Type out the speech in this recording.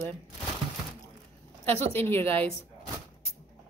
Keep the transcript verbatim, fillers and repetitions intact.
That's what's in here, guys.